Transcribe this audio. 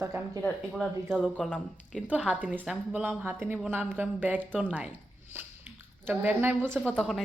তাকে আমি এগুলো রিগালও করলাম, কিন্তু হাতে নিছি। আমি বললাম হাতে নিবো না, আমি ব্যাগ তো নাই। তো ব্যাগ নাই বলছে, তখন।